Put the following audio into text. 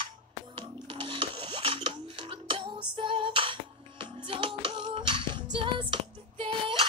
But don't stop, don't move, just keep it there.